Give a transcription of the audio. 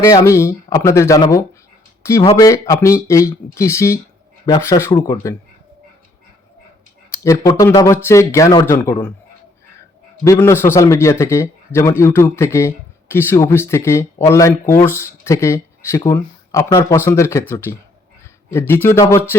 আমি আপনাদের জানাবো কিভাবে আপনি এই কৃষি ব্যবসা শুরু করবেন। এর প্রথম ধাপ হচ্ছে জ্ঞান অর্জন করুন। বিভিন্ন সোশ্যাল মিডিয়া থেকে, যেমন ইউটিউব থেকে, কৃষি অফিস থেকে, অনলাইন কোর্স থেকে শিখুন আপনার পছন্দের ক্ষেত্রটি। এর দ্বিতীয় ধাপ হচ্ছে।